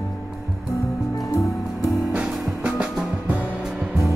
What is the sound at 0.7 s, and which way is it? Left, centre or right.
Music, left.